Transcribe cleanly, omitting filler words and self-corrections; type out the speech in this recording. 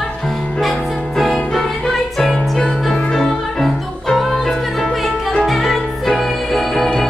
And someday when I take to the floor, the world's gonna wake up and see.